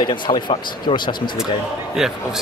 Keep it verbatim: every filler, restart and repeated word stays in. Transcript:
Against Halifax, your assessment of the game? Yeah, obviously.